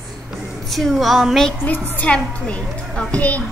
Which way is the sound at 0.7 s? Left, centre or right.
Centre.